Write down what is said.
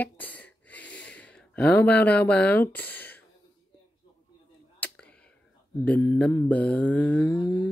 How about the number?